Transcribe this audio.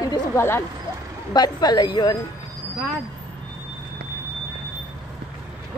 Hindi sugalan. Bad pala yun. Bad.